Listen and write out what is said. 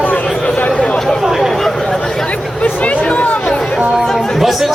Пиши номер. Василь.